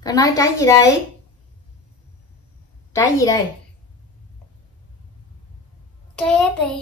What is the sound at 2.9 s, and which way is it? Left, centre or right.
Speech, centre.